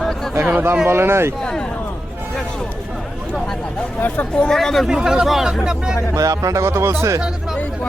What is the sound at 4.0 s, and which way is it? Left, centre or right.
Speech, left.